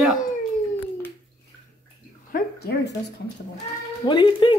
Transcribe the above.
Out. I hope Gary feels comfortable. What do you think?